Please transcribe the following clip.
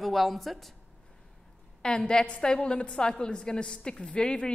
Overwhelms it. And that stable limit cycle is going to stick very, very